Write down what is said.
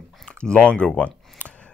longer one.